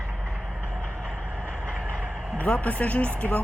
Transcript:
Два пасажирські.